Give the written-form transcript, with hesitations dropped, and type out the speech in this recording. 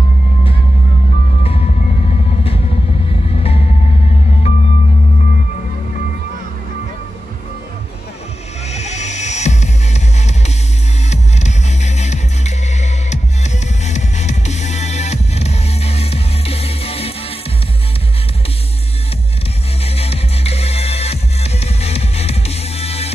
(no speech)